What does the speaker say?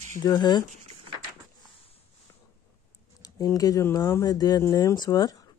जो है, इनके जो नाम है, their names were.